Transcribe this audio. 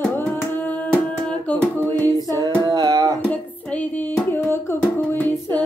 واكم كويسة لك سعيدي واكم كويسة.